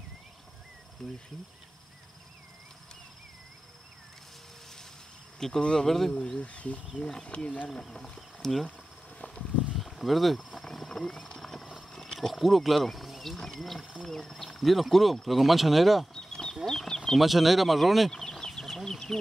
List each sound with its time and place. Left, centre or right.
1.0 s speech: centre
5.6 s speech: left
5.9 s speech: centre
6.1 s speech: left
6.4 s speech: left
7.0 s speech: centre
7.2 s speech: left
7.8 s speech: centre
9.8 s a sound: centre
11.9 s wild animals: centre
13.4 s speech: centre
16.2 s a sound: centre
17.2 s speech: centre
18.4 s a sound: centre